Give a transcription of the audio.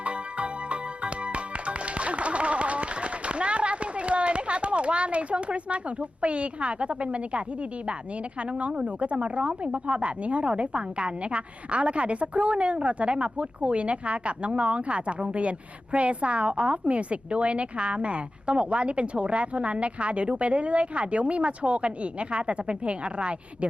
น่ารักจริง ๆ เลยนะคะ ต้องบอกว่าในช่วงคริสต์มาสของทุกปีค่ะ ก็จะเป็นบรรยากาศที่ดีๆ แบบนี้นะคะ น้อง ๆ หนู ๆ ก็จะมาร้องเพลงเพราะๆแบบนี้ให้เราได้ฟังกันนะคะ เอาละค่ะ เดี๋ยวสักครู่หนึ่งเราจะได้มาพูดคุยนะคะ กับน้อง ๆ ค่ะ จากโรงเรียน Play Sound of Music ด้วยนะคะแหมต้องบอกว่านี่เป็นโชว์แรกเท่านั้นนะคะ เดี๋ยวดูไปเรื่อย ๆ ค่ะ เดี๋ยวมีมาโชว์กันอีกนะคะ แต่จะเป็นเพลงอะไรเดี๋ยว